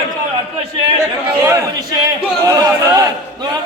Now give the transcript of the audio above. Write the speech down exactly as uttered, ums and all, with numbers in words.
अठराशे, एकोणीसशे, दोन हजार. दोन.